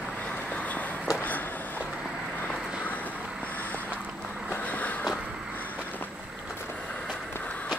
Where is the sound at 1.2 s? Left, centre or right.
Left.